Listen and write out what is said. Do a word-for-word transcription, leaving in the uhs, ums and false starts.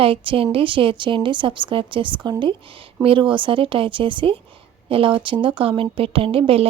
Like చేయండి, share చేయండి, subscribe చేసుకోండి. మీరు ఓసారి ట్రై చేసి ఎలా వచ్చిందో కామెంట్ పెట్టండి. బెల్.